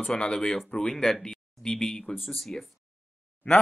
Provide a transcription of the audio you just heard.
Also another way of proving that DB equals to CF.